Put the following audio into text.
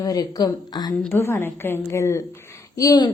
அனைவருக்கும் அன்பு வணக்கங்கள். ஏன்?